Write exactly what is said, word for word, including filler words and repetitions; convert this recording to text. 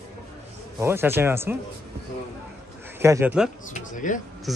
Tog'a, charchamayapsizmi? Kayfiyatlar? Aka.